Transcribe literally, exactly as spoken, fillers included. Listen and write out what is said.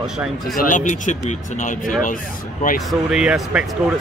It's a lovely tribute to Nobes. Yeah. It was great. Saw the uh, spectacle.